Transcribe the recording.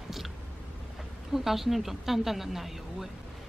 味道是那种淡淡的奶油味。